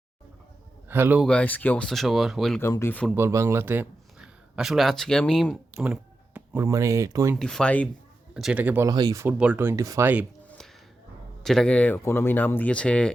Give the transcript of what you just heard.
Hello guys, কী অবস্থা সবার? Welcome to football বাংলাতে। আসলে আজকে আমি মানে মানে 25, যেটাকে বলা হয় ফুটবল 25, যেটাকে কোনামি নাম দিয়েছে।